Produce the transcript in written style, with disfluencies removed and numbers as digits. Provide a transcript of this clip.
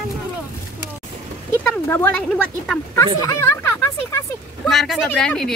Hitam nggak boleh, ini buat hitam. Kasih, ayo Arka, kasih, kasih. Nah, Arka nggak berani dia.